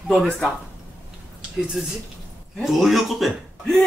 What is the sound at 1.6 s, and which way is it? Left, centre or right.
A woman's voice, centre.